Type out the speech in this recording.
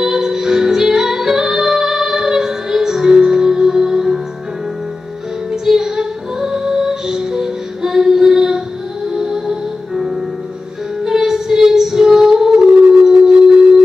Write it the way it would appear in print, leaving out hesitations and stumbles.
Где она расцветет, где однажды она расцветет.